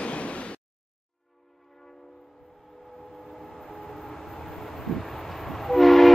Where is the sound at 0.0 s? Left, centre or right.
Left.